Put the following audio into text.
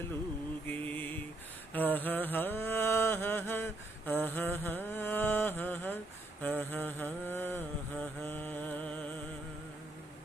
ఆహాహా ఆహాహా ఆహాహా.